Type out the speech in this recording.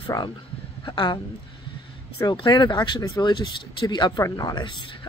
from. So plan of action is really just to be upfront and honest.